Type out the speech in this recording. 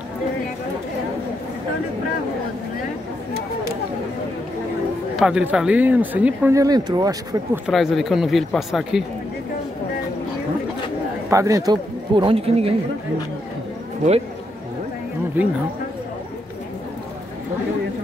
O padre tá ali, não sei nem por onde ele entrou. Acho que foi por trás ali que eu não vi ele passar aqui. O padre entrou por onde que ninguém viu. Foi? Não vi não.